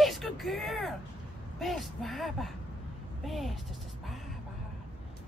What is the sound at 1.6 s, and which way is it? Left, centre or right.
Speech, centre.